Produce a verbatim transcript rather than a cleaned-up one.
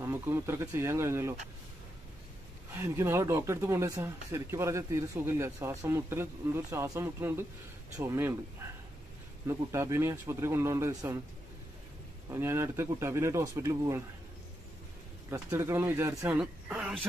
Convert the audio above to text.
നമുക്കും ഇത്രയൊക്കെ ചെയ്യാൻ കഴിഞ്ഞല്ലോ. എനിക്ക് നാളെ ഡോക്ടറെ അടുത്ത് പോകണ്ടേ സാർ. ശരിക്കും പറഞ്ഞാൽ തീരെ സുഖമില്ല. ശ്വാസം മുട്ടൽ, എന്തോ ശ്വാസം മുട്ടലുണ്ട്, ചുമയുണ്ട്. ഇന്ന് കുട്ടാപ്പിനെ ആശുപത്രി കൊണ്ടുപോകേണ്ട ദിവസമാണ്. ഞാൻ അടുത്ത കുട്ടാപ്പിനായിട്ട് ഹോസ്പിറ്റലിൽ പോവാണ്. റെസ്റ്റ് എടുക്കണമെന്ന് വിചാരിച്ചാണ്. പക്ഷെ.